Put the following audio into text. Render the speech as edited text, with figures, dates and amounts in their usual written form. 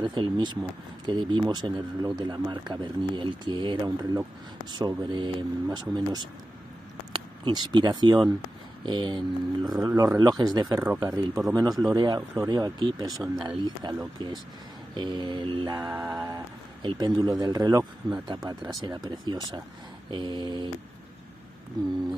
Parece el mismo que vimos en el reloj de la marca Bernier, el que era un reloj sobre más o menos inspiración en los relojes de ferrocarril. Por lo menos Floreo aquí personaliza lo que es el péndulo del reloj, una tapa trasera preciosa.